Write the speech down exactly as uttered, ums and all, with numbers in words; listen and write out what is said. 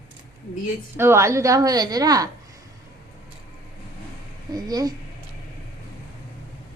দিয়েছি। ও, আলু দেওয়া হয়ে গেছে না? এই যে।